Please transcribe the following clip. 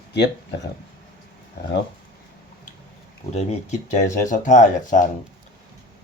7 นะครับ เอา ผู้ใดมีจิตใจใส่ศรัทธาอยากสร้าง